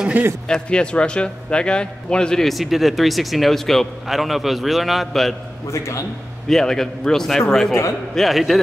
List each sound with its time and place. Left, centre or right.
0.2 s speech: right
0.5 s a man's voice: centre
5.7 s a man's voice: left
6.5 s a man's voice: centre